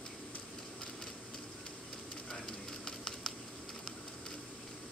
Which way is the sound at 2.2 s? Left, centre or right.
Centre.